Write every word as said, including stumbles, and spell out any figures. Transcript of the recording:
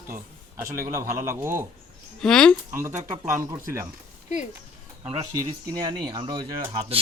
তো আসলে এগুলো ভালো লাগো। হুম, আমরা তো একটা প্ল্যান করছিলাম, আমরা সিরিজ কিনে আনি, আমরা ওই যে হাতের।